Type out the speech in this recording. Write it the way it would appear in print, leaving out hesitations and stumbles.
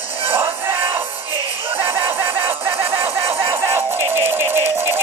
Wazowski!